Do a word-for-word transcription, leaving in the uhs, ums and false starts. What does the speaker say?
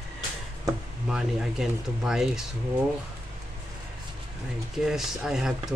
Money again to buy, so I guess I have to.